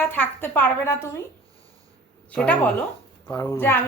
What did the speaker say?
থাকতে পারবে না তুমি, সেটা বলো। পারবো। যে আমি।